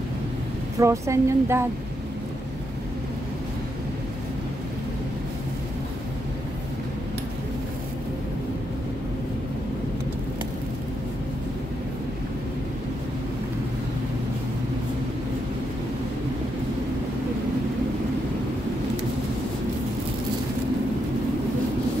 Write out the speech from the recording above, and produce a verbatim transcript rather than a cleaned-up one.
Frozen yun, Dad.